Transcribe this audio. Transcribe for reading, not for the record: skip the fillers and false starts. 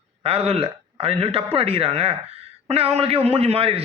வேறு எதுவும் இல்லை அப்படின்னு சொல்லி டப்புன்னு அடிக்கிறாங்க. உடனே அவங்களுக்கே மூஞ்சி மாறிடுச்சு.